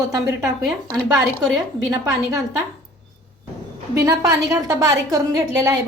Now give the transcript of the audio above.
कोथिंबीर टाकूया आणि बारीक करूया बिना पाणी घालता. बिना पाणी घालता बारीक करून घेतलेला आहे.